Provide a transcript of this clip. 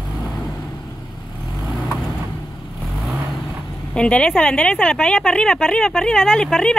Enderezala, enderezala, para allá, para arriba, para arriba, para arriba, dale, para arriba.